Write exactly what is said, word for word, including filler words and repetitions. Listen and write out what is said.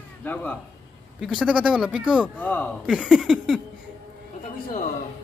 পিকুর সাথে কথা বলো। পিকু। কথা কইছো।